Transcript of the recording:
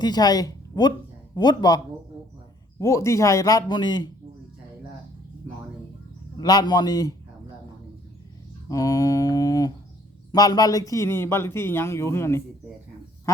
ธิชัย วุฒิ วุฒิบ่ วุ วุครับ วุฒิชัยราชมุนี วุฒิชัยราชมณี ราชมณี ครับราชมณีครับ อ๋อบ้านเลขที่นี่บ้านเลขที่ยังอยู่เฮือนนี่ 48ครับ